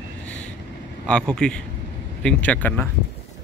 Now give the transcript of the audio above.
आंखों की ring check करना।